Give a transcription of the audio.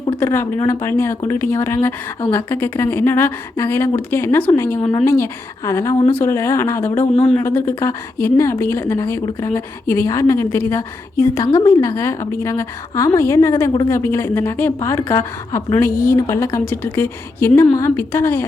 கொடுத்துட்றா அப்படின்னு பழனி அதை கொண்டுக்கிட்டு இங்கே வர்றாங்க. அவங்க அக்கா கேட்குறாங்க, என்னடா நகையெல்லாம் கொடுத்துட்டியா, என்ன சொன்னாங்க உங்க நொன்னைங்க? அதெல்லாம் ஒன்றும் சொல்லலை, ஆனால் அதை விட இன்னொன்று நடந்திருக்குக்கா. என்ன அப்படிங்கிற இந்த நகையை கொடுக்குறாங்க. இது யார் நகைன்னு தெரியுதா? இது தங்கமயில் நகை அப்படிங்கிறாங்க. ஆமாம் ஏன் நகை தான் கொடுங்க அப்படிங்கிற. இந்த நகையை பாருக்கா அப்படின்னு ஈன்னு பல்ல காமிச்சிட்டு இருக்கு. என்னம்மா பித்தளை?